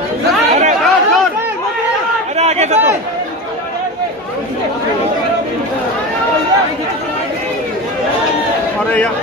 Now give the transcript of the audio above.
अरे आगे से तो। अरे यार।